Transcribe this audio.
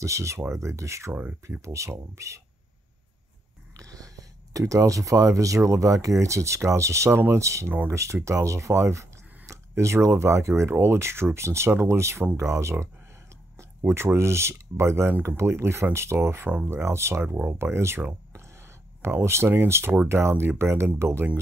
This is why they destroy people's homes. 2005, Israel evacuates its Gaza settlements. In August 2005, Israel evacuated all its troops and settlers from Gaza, which was by then completely fenced off from the outside world by Israel. Palestinians tore down the abandoned buildings.